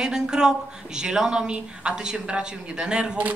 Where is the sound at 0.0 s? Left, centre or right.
Centre.